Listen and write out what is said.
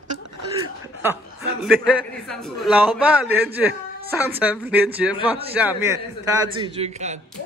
好，老爸连结上层连结放下面，大家自己去看。